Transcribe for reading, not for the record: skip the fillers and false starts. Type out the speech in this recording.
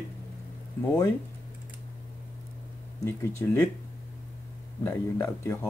មួយនេះគឺជា lead ដែលយើងដាក់ឧទាហរណ៍។